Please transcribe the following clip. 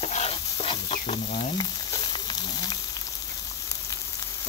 Alles schön rein. Ja.